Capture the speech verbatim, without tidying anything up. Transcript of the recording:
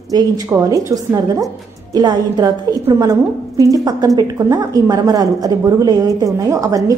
వేగించుకోవాలి. చూస్తున్నారు కదా, ఇలా అయిన తర్వాత ఇప్పుడు మనము పిండి పక్కన పెట్టుకున్న ఈ మరమరాలు, అదే బొరుగులు ఏవైతే ఉన్నాయో అవన్నీ